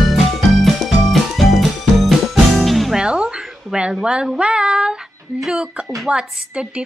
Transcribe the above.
Well, well, well, well, look what's the